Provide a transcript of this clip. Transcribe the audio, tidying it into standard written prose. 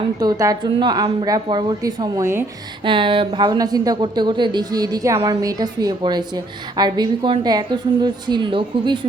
তো তার জন্য আমরা পরবর্তী সময়ে ভাবনা চিন্তা করতে করতে দেখি এদিকে আমার মেয়েটা শুয়ে পড়েছে। আর বেবিকর্নটা এত সুন্দর ছিল, খুবই।